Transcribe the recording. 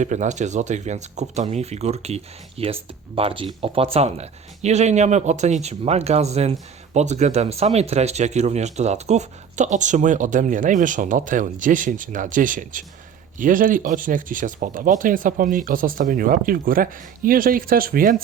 15 zł, więc kupno minifigurki jest bardziej opłacalne. Jeżeli miałbym ocenić magazyn pod względem samej treści, jak i również dodatków, to otrzymuje ode mnie najwyższą notę 10 na 10. Jeżeli odcinek Ci się spodobał, to nie zapomnij o zostawieniu łapki w górę. Jeżeli chcesz więcej